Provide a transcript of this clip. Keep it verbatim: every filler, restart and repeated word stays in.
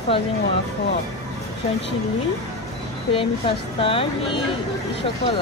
Fazem um waffle, ó. Chantilly, creme custard e, e chocolate.